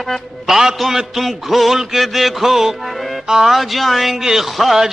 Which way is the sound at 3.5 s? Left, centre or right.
Centre.